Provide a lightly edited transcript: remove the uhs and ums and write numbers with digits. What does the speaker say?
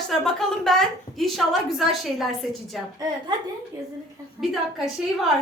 Arkadaşlar bakalım ben inşallah güzel şeyler seçeceğim. Evet, hadi gözünü kapat. Bir dakika, şey var.